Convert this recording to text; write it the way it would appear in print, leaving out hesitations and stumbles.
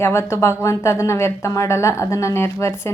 ಯಾವತ್ತೂ ಭಗವಂತ ಅದನ್ನು ವ್ಯರ್ಥ ಮಾಡಲ್ಲ, ಅದನ್ನು ನೆರವೇರಿಸಿ.